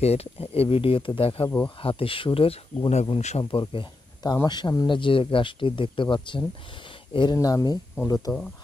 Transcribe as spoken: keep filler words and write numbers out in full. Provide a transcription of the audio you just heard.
এর এই ভিডিওতে দেখাবো হাতির সুরের গুণাগুণ সম্পর্কে। তা আমার সামনে যে গাছটি দেখতে পাচ্ছেন এর নামই মূলত।